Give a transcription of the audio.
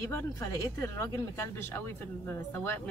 فلقيت الراجل مكلبش قوي في السواق.